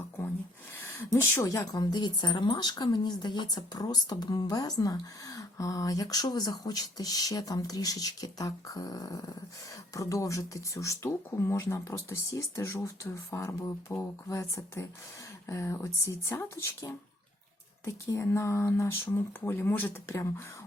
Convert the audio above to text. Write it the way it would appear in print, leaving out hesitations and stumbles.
Флаконі. Ну що, як вам, дивіться, ромашка, мені здається, просто бомбезна. Якщо ви захочете ще там трішечки так продовжити цю штуку, можна просто сісти жовтою фарбою, поквецати оці цяточки такі на нашому полі. Можете прям.